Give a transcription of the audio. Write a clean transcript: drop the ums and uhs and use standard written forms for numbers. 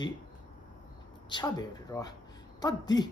ཆགས་བསྡད་ཡོད་རེད་ར། ད་འདི།